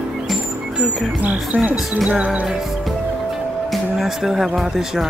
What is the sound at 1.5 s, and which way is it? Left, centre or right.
Cricket, right.